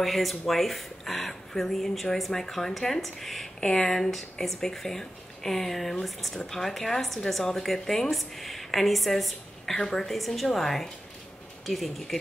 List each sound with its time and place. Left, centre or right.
0.0 s speech: centre
3.6 s speech: centre
9.7 s speech: centre
10.1 s speech: centre